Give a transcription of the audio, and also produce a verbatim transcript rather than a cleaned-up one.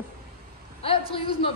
I actually used my